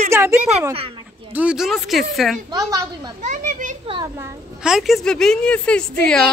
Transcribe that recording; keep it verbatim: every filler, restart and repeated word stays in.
Rüzgar bir parmak. Duydunuz kesin. Vallahi duymadım. Ben de bir parmak. Herkes bebeği niye seçti ya?